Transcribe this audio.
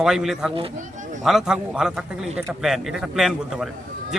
সবাই মিলে থাকবো, ভালো থাকবো। ভালো থাকতে গেলে এটা একটা প্ল্যান বলতে পারেন যে।